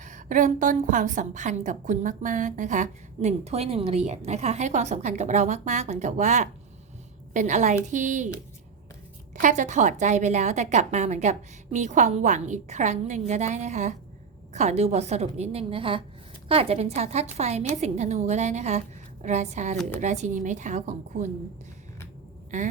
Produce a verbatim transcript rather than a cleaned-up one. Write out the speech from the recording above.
เริ่มต้นความสัมพันธ์กับคุณมาก ๆนะคะหนึ่งถ้วยหนึ่งเหรียญนะคะ ให้ความสำคัญกับเรามาก ๆ เหมือนกับว่า เป็นอะไรที่ แทบจะถอดใจไปแล้ว แต่กลับมาเหมือนกับมีความหวังอีกครั้งหนึ่งก็ได้นะคะ ขอดูบทสรุปนิดนึงนะคะ ก็อาจจะเป็นชาวธาตุไฟเมษสิงห์ธนูก็ได้นะคะ ราชาหรือราชินีไม้เท้าของคุณ